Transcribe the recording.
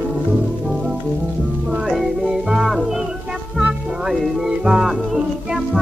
ไม่มีบ้าน ที่จะพัก ไม่มีบ้าน ที่จะพัก